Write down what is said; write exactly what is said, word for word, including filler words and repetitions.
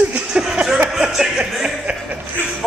Jerk my chicken, man.